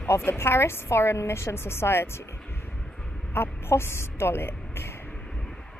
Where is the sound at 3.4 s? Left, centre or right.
Left.